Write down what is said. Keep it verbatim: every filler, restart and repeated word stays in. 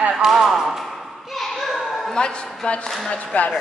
At all. Much, much, much better.